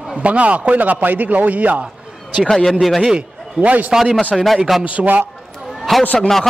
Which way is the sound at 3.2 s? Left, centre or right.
Right.